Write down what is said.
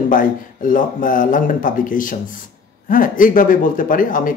By Longman Publications. হ্যাঁ, এইভাবে বলতে পারি আমি।